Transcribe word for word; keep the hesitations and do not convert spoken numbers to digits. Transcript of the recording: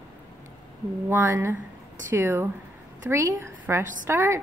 One, two, three, fresh start.